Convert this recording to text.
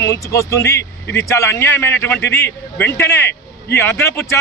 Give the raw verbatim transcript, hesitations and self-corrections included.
ముంచుకొస్తుంది. ఇది చాలా అన్యాయమైనటువంటిది. వెంటనే ఈ అదనపు.